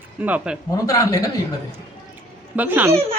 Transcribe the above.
बापरे. म्हणून तर आणलंय ना मी इकडे ते. बघ सांग.